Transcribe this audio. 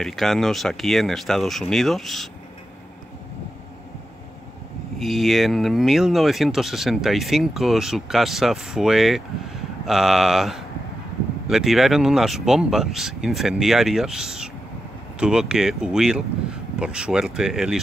Americanos aquí en Estados Unidos. Y en 1965 su casa fue... Le tiraron unas bombas incendiarias, tuvo que huir, por suerte él y